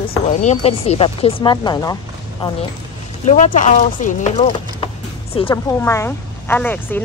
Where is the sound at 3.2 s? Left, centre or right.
Left; by 7.0 s centre.